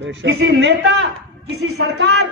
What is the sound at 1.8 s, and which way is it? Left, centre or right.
Speech, right.